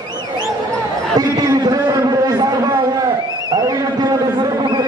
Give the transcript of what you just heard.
TTV Dinakaran சார்பாக 501 சிறப்பு.